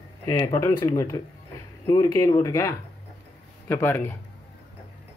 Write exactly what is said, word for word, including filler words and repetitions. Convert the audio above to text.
Potential metre நூறு கேன்னு போட்டிருக்கா. இங்கே பாருங்கள்.